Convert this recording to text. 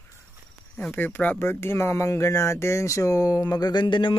Yan po yung property, mga mangga natin. So magaganda naman.